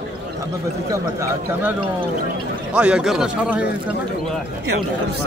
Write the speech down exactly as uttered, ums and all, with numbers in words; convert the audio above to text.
حبابة تاع تاع كمال و آه يا قرب. شحال راهي كمال؟